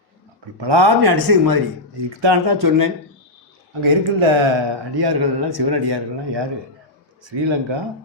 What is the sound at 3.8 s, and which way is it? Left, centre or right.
Speech, right.